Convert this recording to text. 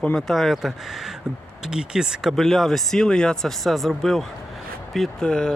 Пам'ятаєте, якісь кабеля висіли, я це все зробив під.